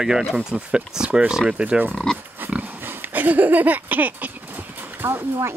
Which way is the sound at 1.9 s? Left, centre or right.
Centre.